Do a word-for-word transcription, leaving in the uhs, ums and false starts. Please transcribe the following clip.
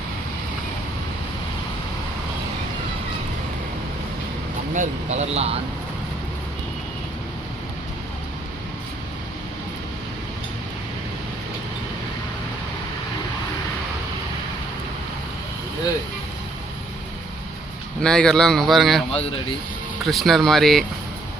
செம்மையாக இருக்குது கலர்லாம். விநாயகர்லாம் அங்கே பாருங்க, மாதிரி கிருஷ்ணர் மாதிரி.